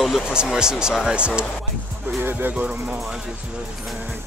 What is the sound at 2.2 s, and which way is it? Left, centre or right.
Music, right.